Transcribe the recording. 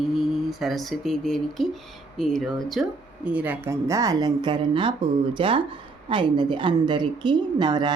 సరస్వతీదేవికి ఈరోజు ఈ రకంగా అలంకరణ పూజ అయినది. అందరికీ.